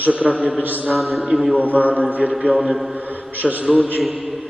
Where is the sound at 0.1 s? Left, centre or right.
Right.